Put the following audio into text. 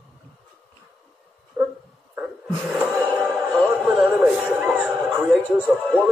Aardman Animations, the creators of